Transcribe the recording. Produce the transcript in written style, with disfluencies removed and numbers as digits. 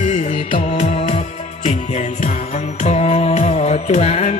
多，今天唱歌转。